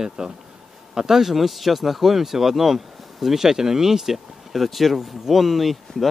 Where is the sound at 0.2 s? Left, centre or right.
Centre.